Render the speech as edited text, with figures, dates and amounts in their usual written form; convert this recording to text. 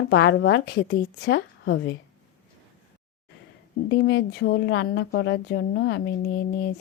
বারবার খেতে ইচ্ছা হবে। ডিমের ঝোল রান্না করার জন্য আমি নিয়ে নিয়েছি।